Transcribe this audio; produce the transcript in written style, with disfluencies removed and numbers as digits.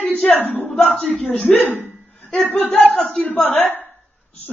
L'héritière du groupe Darty qui est juive, et peut-être, à ce qu'il paraît,